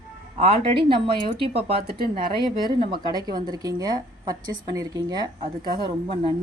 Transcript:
Already நம்ம யூடியூப்பை பார்த்துட்டு நிறைய பேர் நம்ம கடைக்கு வந்திருக்கீங்க, பர்ச்சேஸ் பண்ணியிருக்கீங்க. அதுக்காக ரொம்ப நன்றி.